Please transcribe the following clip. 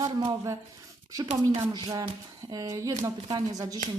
Darmowe. Przypominam, że jedno pytanie za 10